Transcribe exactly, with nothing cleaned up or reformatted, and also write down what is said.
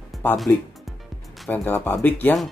Pabrik. Ventela pabrik yang